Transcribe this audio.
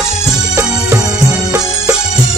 (no speech)